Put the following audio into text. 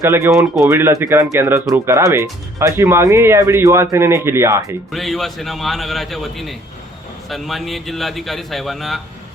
दखल घेऊन कोविड लसीकरण केंद्र सुरू करावे, अशी मागणी यावेळी युवा सेनेने केली आहे. धुळे युवा सेना महानगराच्या वतीने सन्माननीय जिल्हाधिकारी साहेबांना.